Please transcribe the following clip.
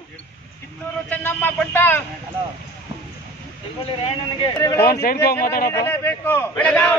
ಕಿತ್ತೂರು ಚೆನ್ನಮ್ಮ ಬಂಟ. ಬೇಕು.